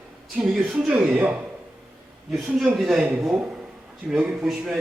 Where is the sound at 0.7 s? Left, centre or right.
Right.